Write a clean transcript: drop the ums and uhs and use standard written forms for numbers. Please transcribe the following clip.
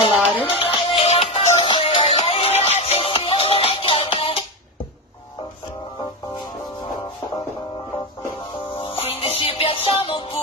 Quindi ci piacciamo.